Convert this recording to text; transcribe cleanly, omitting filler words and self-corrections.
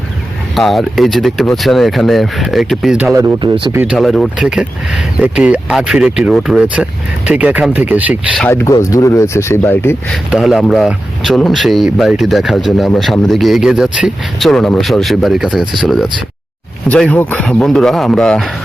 আর এই যে দেখতে পাচ্ছেন এখানে একটি পিচ ঢালাই রোড রয়েছে। পিচ ঢালাই রোড থেকে একটি 8 ফিট একটি রোড রয়েছে। ঠিক এখান থেকে ঠিক 60 গজ দূরে রয়েছে সেই বাড়িটি। তাহলে আমরা চলুন সেই বাড়িটি দেখার জন্য আমরা সামনের দিকে এগিয়ে যাচ্ছি। চলুন আমরা সরাসরি বাড়ির কাছাকাছি চলে যাচ্ছি। যাই হোক বন্ধুরা, আমরা